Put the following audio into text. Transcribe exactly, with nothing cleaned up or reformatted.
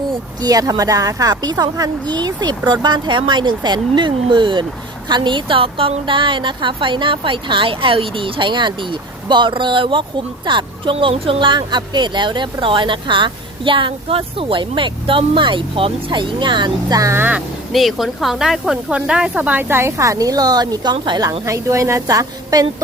เกียร์ธรรมดาค่ะ ปี สองพันยี่สิบ รถบ้านแท้ไมล์หนึ่งแสนหนึ่งหมื่น คันนี้จอกล้องได้นะคะ ไฟหน้าไฟท้าย LED ใช้งานดี บอกเลยว่าคุ้มจัดช่วงลงช่วงล่างอัปเกรดแล้วเรียบร้อยนะคะ ยางก็สวยแม็กก็ใหม่พร้อมใช้งานจ้า นี่ขนของได้ขนคนได้สบายใจค่ะ นี่เลยมีกล้องถอยหลังให้ด้วยนะจ๊ะ เป็น